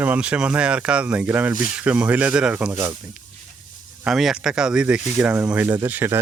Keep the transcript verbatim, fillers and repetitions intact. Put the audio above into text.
মানুষের মনে হয় আর কাজ নেই, গ্রামের বিশেষ করে মহিলাদের আর কোনো কাজ নেই। আমি একটা কাজই দেখি গ্রামের মহিলাদের, সেটা।